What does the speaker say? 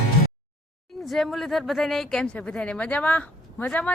જય મુરલીધર બધાને, કેમ છે બધાને? મજામાં મજામાં.